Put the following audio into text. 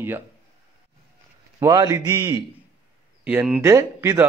വാലിദി എന്റെ പിതാവ്.